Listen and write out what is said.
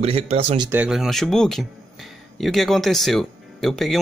Recuperação de teclas no notebook. E o que aconteceu? Eu peguei